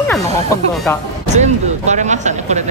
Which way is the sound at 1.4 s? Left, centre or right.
Right.